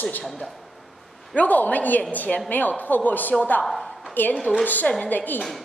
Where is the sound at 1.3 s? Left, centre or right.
Left.